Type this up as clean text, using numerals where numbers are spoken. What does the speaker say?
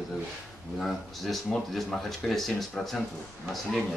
Здесь смотрят, здесь в Махачкале 70% населения.